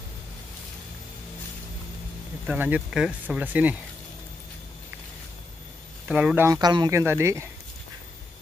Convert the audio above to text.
Kita lanjut ke sebelah sini. Terlalu dangkal mungkin tadi.